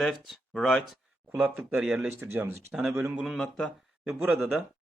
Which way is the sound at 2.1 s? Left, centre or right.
Right.